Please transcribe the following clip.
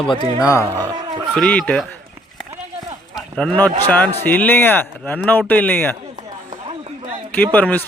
பார்த்தீங்கன்னா free hit, run out chance இல்லைங்க, run அவுட்டும் இல்லைங்க. Keeper miss.